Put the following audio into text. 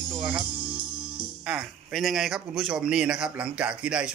ตัวครับ เป็นยังไงครับคุณผู้ชมนี่นะครับ หลังจากที่ได้